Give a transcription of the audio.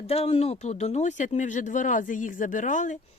Давно плодоносять, ми вже два рази їх забирали.